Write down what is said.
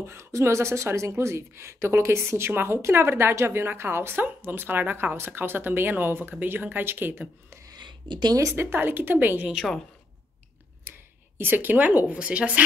Os meus acessórios, inclusive. Então, eu coloquei esse cintinho marrom, que na verdade já veio na calça. Vamos falar da calça. A calça também é nova, acabei de arrancar a etiqueta. E tem esse detalhe aqui também, gente, ó. Isso aqui não é novo, você já